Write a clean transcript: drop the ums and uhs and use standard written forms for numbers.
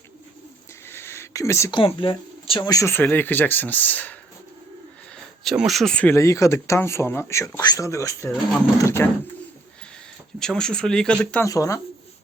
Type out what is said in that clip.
Kümesi komple çamaşır suyuyla yıkacaksınız. Çamaşır suyuyla yıkadıktan sonra şöyle kuşları da gösterelim anlatırken. Şimdi çamaşır suyuyla yıkadıktan sonra.